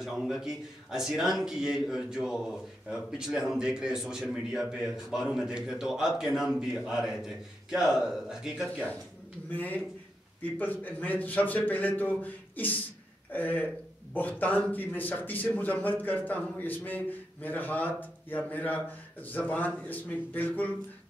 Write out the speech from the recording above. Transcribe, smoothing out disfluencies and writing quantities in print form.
चाहूँगा कि असीरान की ये जो पिछले हम देख रहे हैं सोशल मीडिया पे, अखबारों में देख रहे हैं, तो आपके नाम भी आ रहे थे, क्या हकीकत क्या है? मैं सबसे पहले तो इस बोहतान की मैं सख्ती से मजम्मत करता हूँ। इसमें मेरा हाथ या मेरा ज़बान इसमें बिल्कुल।